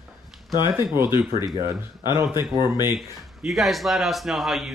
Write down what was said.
No, I think we'll do pretty good. I don't think we'll make... You guys let us know how you